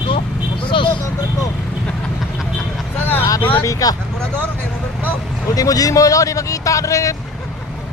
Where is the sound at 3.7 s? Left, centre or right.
Left.